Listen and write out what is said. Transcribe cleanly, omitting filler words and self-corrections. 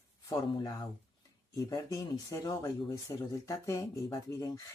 Formula hau. I berdin I0 gehi V0 delta T gehi bat biren.